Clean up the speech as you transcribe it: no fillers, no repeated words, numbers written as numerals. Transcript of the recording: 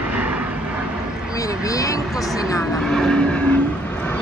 Mire, bien cocinada.